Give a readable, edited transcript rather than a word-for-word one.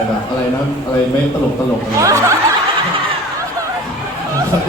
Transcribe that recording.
แบบอะไรนะอะไรไม่ตลกตลกอะไร